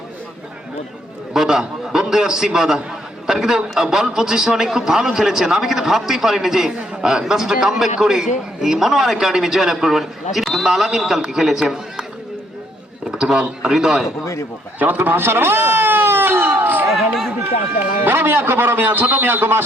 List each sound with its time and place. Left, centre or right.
1.3 s a man's voice: centre
13.1 s a man's voice: centre
14.8 s a sound: right
16.9 s speech: centre
18.0 s a man's voice: right
19.3 s speech: right